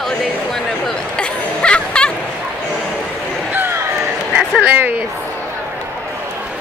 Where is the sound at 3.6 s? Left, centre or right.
Right.